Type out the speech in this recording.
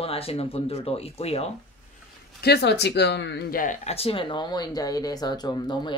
원하시는 분들도 있고요. 그래서 지금 이제 아침에 너무 이제 이래서 좀 너무.